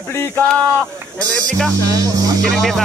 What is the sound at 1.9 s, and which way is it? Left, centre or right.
Speech, right.